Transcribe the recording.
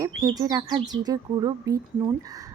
ভেজে রাখা জিরে গুঁড়ো, বিট নুন।